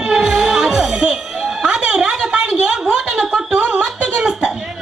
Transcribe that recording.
ಅದು ಅಲ್ಲದೆ ಅದೇ ರಾಜಕಾರಣಿಗೆ ಓಟನ್ನು ಕೊಟ್ಟು ಮತ್ತೆ ಗೆಲ್ಲಿಸ್ತಾರೆ.